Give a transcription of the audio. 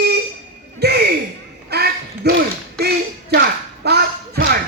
1, 2, 3, 4, 5, 6।